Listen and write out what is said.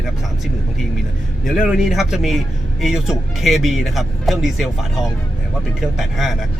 นะครับ30,000บางทียังมีเลย เดี๋ยวเรื่องนี้นะครับจะมี Isuzu KB นะครับเครื่องดีเซลฝาทองแต่ว่าเป็นเครื่อง 85 นะ